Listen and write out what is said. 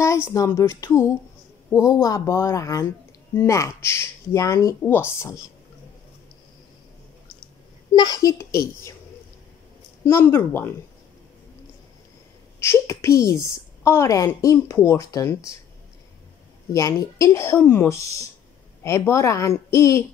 Exercise number 2 وهو عبارة عن match، يعني وصل. ناحية A، number 1، chickpeas are an important، يعني الحمص عبارة عن إيه؟